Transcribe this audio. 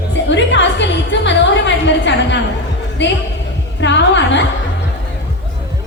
ഒരു ടാസ്കിൽ ഏറ്റവും മനോഹരമായിട്ടുള്ള ഒരു ചടങ്ങാണ്. ദേ പ്രാവാണ്.